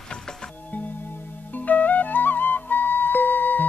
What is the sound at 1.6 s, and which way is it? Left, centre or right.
Music, left.